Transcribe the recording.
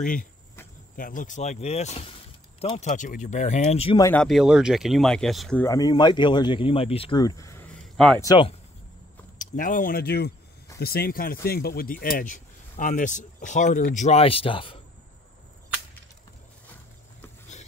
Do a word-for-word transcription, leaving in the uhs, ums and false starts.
That looks like this. Don't touch it with your bare hands. You might not be allergic and you might get screwed. I mean, you might be allergic and you might be screwed. All right, so now I wanna do the same kind of thing, but with the edge on this harder, dry stuff.